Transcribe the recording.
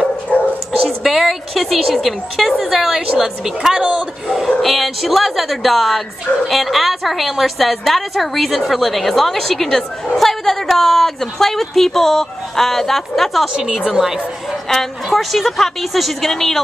She's very kissy. She's giving kisses earlier. She loves to be cuddled, and she loves other dogs. And as her handler says, that is her reason for living. As long as she can just play with other dogs and play with people, that's all she needs in life. And of course, she's a puppy, so she's going to need a